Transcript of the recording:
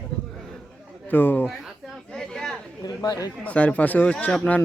তো চারপাশে হচ্ছে আপনার।